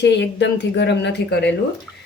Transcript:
છે એકદમથી ગરમ નથી કરેલું.